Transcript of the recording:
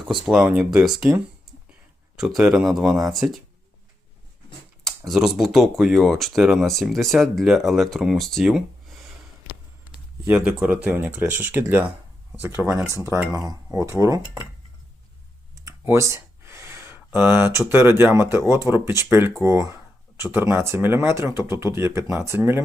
Легкосплавні диски 4х12 з розболтовкою 4х70 для електромостів. Є декоративні кришечки для закривання центрального отвору. Ось. 4 діаметри отвору під шпильку 14 мм, тобто тут є 15 мм.